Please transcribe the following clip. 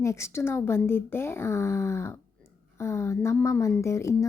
Next ನಾವು ಬಂದಿದ್ದೆ ನಮ್ಮ ಮನೆದೇವ್ರು.